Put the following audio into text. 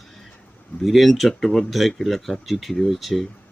বীরেন চট্টোপাধ্যায়কে লেখা চিঠি রয়েছে।